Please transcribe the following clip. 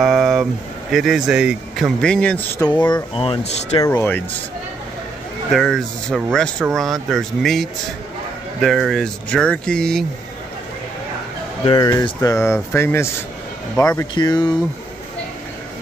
It is a convenience store on steroids. There's a restaurant, there's meat, there is jerky, there is the famous barbecue.